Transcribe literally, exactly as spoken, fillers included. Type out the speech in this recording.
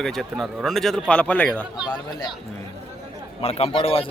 చెప్తున్నారు. రెండు చేతులు పాలపల్లె కదా? మన కంపాడు వాసి.